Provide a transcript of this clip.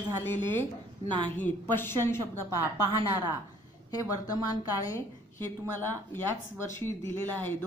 झालेले नाहीत. पश्यन शब्द पहा, पाहणारा, हे वर्तमान काळे, हे तुम्हाला याच वर्षी दिलेलं आहे.